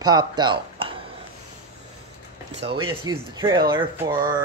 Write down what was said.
Popped out. So we just used the trailer for